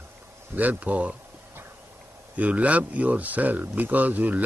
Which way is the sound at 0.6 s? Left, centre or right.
Right.